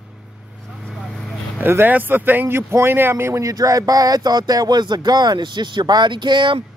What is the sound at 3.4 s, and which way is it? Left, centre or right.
Speech, right.